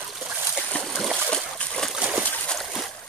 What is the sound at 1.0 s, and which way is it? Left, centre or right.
Splash, centre.